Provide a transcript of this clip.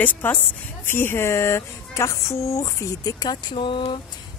L'espace فيه كارفور، فيه Decathlon.